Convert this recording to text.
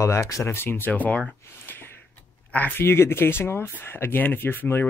Drawbacks that I've seen so far. After you get the casing off, again, if you're familiar